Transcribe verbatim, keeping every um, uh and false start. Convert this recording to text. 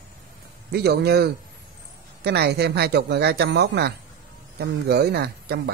Ví dụ như cái này thêm hai chục là ra trăm mốt nè, trăm rưỡi nè, trăm.